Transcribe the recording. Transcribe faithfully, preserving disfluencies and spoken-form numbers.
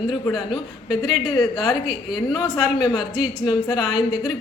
అందరూ కూడాను పెద్దిరెడ్డి గారికి ఎన్నోసార్లు మేము అర్జీ ఇచ్చినాం సార్. ఆయన దగ్గరికి.